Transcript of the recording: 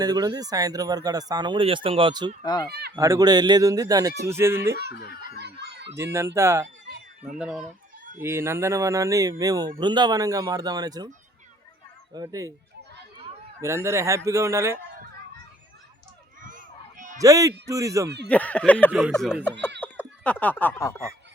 అనేది కూడా ఉంది. సాయంత్రం వరకు ఆడ స్నానం కూడా చేస్తాం కావచ్చు. ఆడ కూడా వెళ్ళేది ఉంది, దాన్ని చూసేది ఉంది. దీన్నంతా నందనవనం. ఈ నందనవనాన్ని మేము బృందావనంగా మారుదామని వచ్చినాం. కాబట్టి మీరందరూ హ్యాపీగా ఉండాలి. జై టూరిజం. జై టూరిజం.